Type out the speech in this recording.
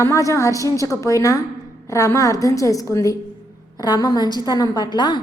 సమాజం హర్షించకపోయినా రమ అర్థం చేసుకుంది. రమ మంచితనం పట్ల.